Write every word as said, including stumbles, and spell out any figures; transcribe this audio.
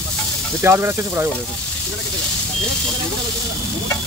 ये प्याज वगैरह अच्छे से फ्राई हो जाए।